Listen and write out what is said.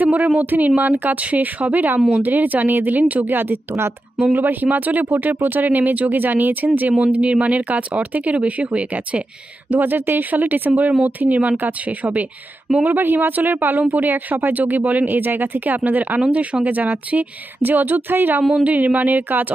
ডিসেম্বরের মধ্যে নির্মাণ কাজ শেষ হবে রাম মন্দিরের, জানিয়ে দিলেন যোগী আদিত্যনাথ। মঙ্গলবার হিমাচলে ভোটের প্রচারে নেমে যোগী জানিয়েছেন যে মন্দির নির্মাণের কাজ অর্ধেকেরও বেশি হয়ে গেছে। 2023 সালের ডিসেম্বরের মধ্যে নির্মাণ কাজ শেষ হবে। মঙ্গলবার হিমাচলের পালমপুরে এক সভায় যোগী বলেন, এই জায়গা থেকে আপনাদের আনন্দের সঙ্গে জানাচ্ছি যে অযোধ্যায় রাম মন্দির নির্মাণের কাজ